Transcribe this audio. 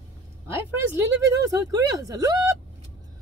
Hi friends, Lily Video, South Korea. Salute!